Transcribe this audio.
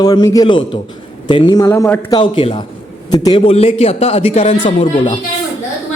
मी गेलो होतो, त्यांनी मला अटकाव केला. तर ते बोलले की आता अधिकाऱ्यांसमोर बोला. मी काय म्हटलं?